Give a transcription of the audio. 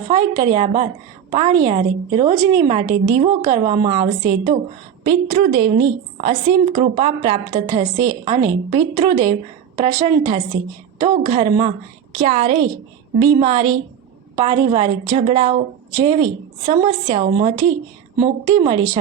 સફાઈ કર્યા બાદ પાણીયારે રોજની માટે દીવો કરવામાં આવશે તો પિતૃદેવની અસીમ કૃપા પ્રાપ્ત થશે અને પિતૃદેવ પ્રસન્ન થશે, તો ઘરમાં ક્યારેય બીમારી, પારિવારિક ઝઘડાઓ જેવી સમસ્યાઓમાંથી મુક્તિ મળી શકે.